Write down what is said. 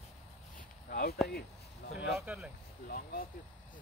Out है ये। Yorker length. Long off.